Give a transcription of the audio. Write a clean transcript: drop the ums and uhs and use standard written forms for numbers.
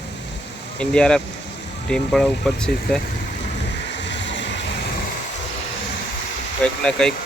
NDRF team પણ ઉપસ્થિત છે. કંઈક ને કંઈક.